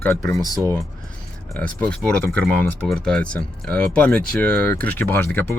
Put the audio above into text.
Примусово. З поворотом керма у нас повертається. Пам'ять кришки багажника.